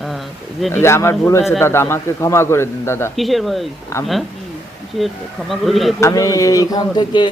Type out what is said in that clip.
যে আমার ভুল হয়েছে দাদা, আমাকে ক্ষমা করে দিন দাদা। কিসের ভয়? হ্যাঁ? কিসের ক্ষমা করে দিন? আমি এইখান থেকে।